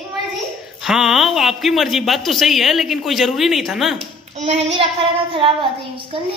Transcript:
मर्जी। हाँ वो आपकी मर्जी, बात तो सही है, लेकिन कोई जरूरी नहीं था ना। मेहंदी रखा रखा खराब हुआ था, यूज कर।